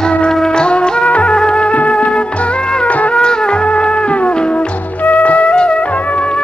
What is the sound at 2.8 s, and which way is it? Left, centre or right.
Music, left.